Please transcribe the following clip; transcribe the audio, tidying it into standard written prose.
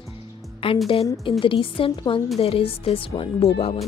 And then in the recent one there is this one, boba one.